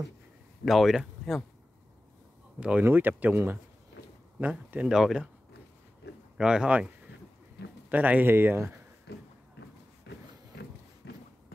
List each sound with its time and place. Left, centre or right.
0.7 s speech: centre
2.8 s speech: right
4.8 s speech: centre
6.3 s speech: centre
7.9 s speech: right